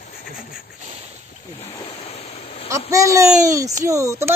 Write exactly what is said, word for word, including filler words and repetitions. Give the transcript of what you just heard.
Apele, siyo.